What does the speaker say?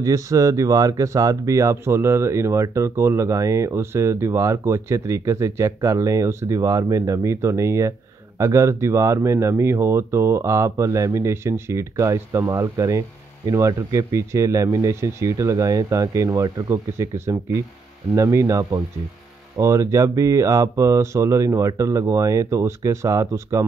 जिस दीवार के साथ भी आप सोलर इन्वर्टर को लगाएं उस दीवार को अच्छे तरीके से चेक कर लें, उस दीवार में नमी तो नहीं है। अगर दीवार में नमी हो तो आप लेमिनेशन शीट का इस्तेमाल करें, इन्वर्टर के पीछे लेमिनेशन शीट लगाएं ताकि इन्वर्टर को किसी किस्म की नमी ना पहुंचे। और जब भी आप सोलर इन्वर्टर लगवाएं तो उसके साथ उसका